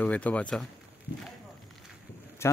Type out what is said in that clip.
वेतोबाचा. छान.